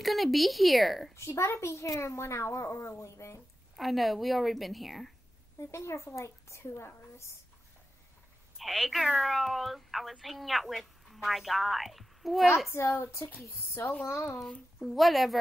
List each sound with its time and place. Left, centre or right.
0.0 s a woman's voice: centre
1.1 s a child's voice: left
3.0 s a child's voice: left
3.7 s speech: centre
5.6 s a woman's voice: left
8.5 s a woman's voice: centre
14.0 s a woman's voice: left
14.8 s speech: centre